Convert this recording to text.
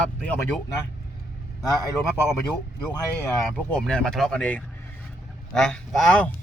นี่ออกมายุนะ ไอ้โรนพระปลอมออกมายุให้พวกผมเนี่ยมาทะเลาะกันเอง นะก็เอา